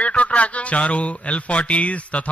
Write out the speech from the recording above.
चारों L40s तथा।